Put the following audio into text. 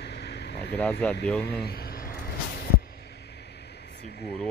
Mas graças a Deus não segurou.